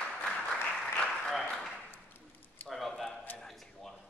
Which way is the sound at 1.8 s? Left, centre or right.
Left.